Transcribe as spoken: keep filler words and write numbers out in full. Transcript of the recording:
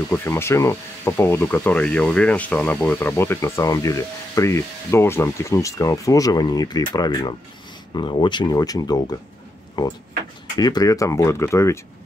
Кофемашину, по поводу которой я уверен, что она будет работать на самом деле при должном техническом обслуживании и при правильном очень и очень долго. Вот. И при этом будет готовить.